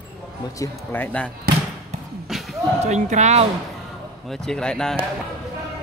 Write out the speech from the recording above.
មើលជិះកន្លែងដើរ ចេញក្រៅ មើលជិះកន្លែងដើរ។